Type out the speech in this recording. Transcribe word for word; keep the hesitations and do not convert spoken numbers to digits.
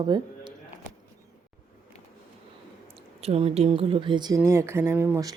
হবে। তো আমি ডিমগুলো ভেজে নিয়ে এখানে আমি মশলা।